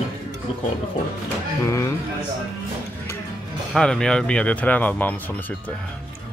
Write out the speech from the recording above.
Lokalbefolkningen. Här är en mer medietränad man som sitter.